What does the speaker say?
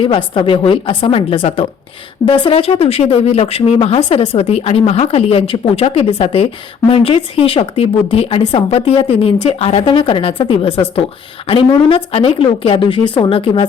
वास्तव्य होईल असं म्हटलं जातं. दसऱ्याच्या दिवशी देवी लक्ष्मी, महासरस्वती आणि महाकाली यांची पूजा केली जाते. म्हणजेच ही शक्ती, बुद्धी आणि संपत्ती या तिन्हींची आराधना करण्याचा दिवस असतो आणि म्हणूनच अनेक लोक या दिवशी सोनं किंवा